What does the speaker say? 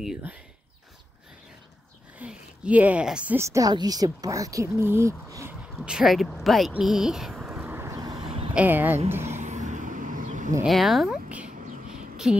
You. Yes, this dog used to bark at me, try to bite me. And now, can